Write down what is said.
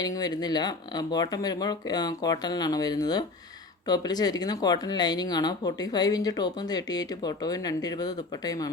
Lining വരുന്നില്ല. Bottom വരുമ്പോൾ കോട്ടണിലാണ് വരുന്നത്. ടോപ്പിൽ ചെയ്തിരിക്കുന്ന കോട്ടൺ ലൈനിങ് ആണ്. 45 ഇഞ്ച് ടോപ്പും 38 ബോട്ടവും 220 ദുപ്പട്ടയുമാണ്.